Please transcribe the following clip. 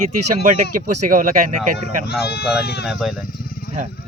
की ती 100% पुसेगावला काही ना काहीतरी करणार. नाव कळाली की नाही बैलांची. हा.